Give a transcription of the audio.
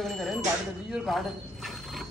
काट दे दीजिए, काट।